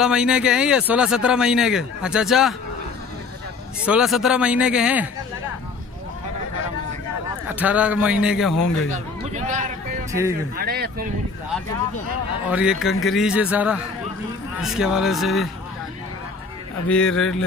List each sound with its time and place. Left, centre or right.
0.0 s a man's voice: centre
3.8 s a man's voice: centre
7.5 s a man's voice: centre
8.9 s a sound: right
10.6 s speech: right
12.4 s a man's voice: centre
16.9 s a man's voice: centre